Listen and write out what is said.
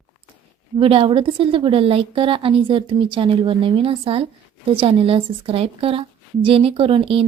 Video आवडत असेल तर व्हिडिओ लाईक करा आणि जर तुम्ही चॅनेलवर नवीन असाल तर चॅनेलला सबस्क्राईब करा, जेणेकरून.